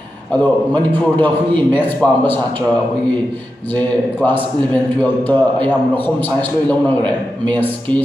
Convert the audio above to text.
ꯑꯗꯣ ꯃꯅꯤꯄꯨꯔꯗ ꯑꯩꯈꯣꯏꯒꯤ ꯃꯦꯠꯁ ꯄꯥꯝꯕ ꯁꯥꯇ꯭ꯔ ꯑꯩꯈꯣꯏꯒꯤꯁꯦ ꯀ꯭ꯂꯥꯁ 11, 12ꯇ ꯑꯌꯥꯝꯕꯅ ꯍꯣꯝ ꯁꯥꯏꯟꯁ ꯂꯣꯏ ꯂꯧꯅꯈ꯭ꯔꯦ ꯃꯦꯠꯁꯀꯤ।